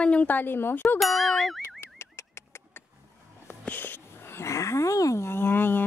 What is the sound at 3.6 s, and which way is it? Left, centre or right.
Wheeze, left.